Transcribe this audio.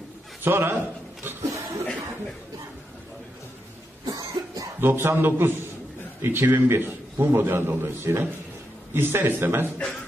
Sonra 99 2001 bu model dolayısıyla ister istemez.